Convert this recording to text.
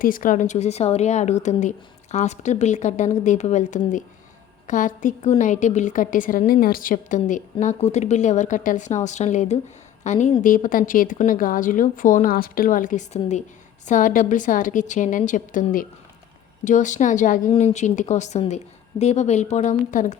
తీసుకురావడం చూసి శౌర్య అడుగుతుంది. హాస్పిటల్ బిల్ కట్టడానికి దీప వెళ్తుంది. కార్తీక్ నైటే బిల్లు కట్టేశారని నర్స్ చెప్తుంది. నా కూతురు బిల్లు ఎవరు కట్టాల్సిన అవసరం లేదు అని దీప తన చేతికున్న గాజులు, ఫోన్ హాస్పిటల్ వాళ్ళకి ఇస్తుంది. సార్ డబ్బులు సార్కి ఇచ్చేయండి అని చెప్తుంది. జ్యోత్స్న జాగింగ్ నుంచి ఇంటికి వస్తుంది. దీప వెళ్ళిపోవడం తనకు.